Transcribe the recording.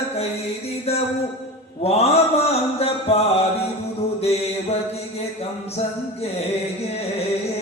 ಕೈದಿದವು ವಾಮಾಂಗ ಪಾರಿದುದು ದೇವಕಿಗೆ ಕಂಸಂಗೆ.